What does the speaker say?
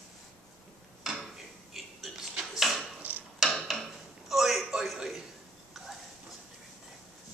Let's do this. Oi, oi, oi. Go ahead. Sit right there.